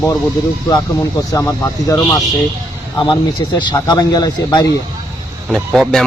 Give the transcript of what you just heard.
বরবদের উপর আক্রমণ করছে, আমার ভাতিজারও মারছে, আমার মিসেসের শাখা ভেঙে লাইছে বাইরে। মানে।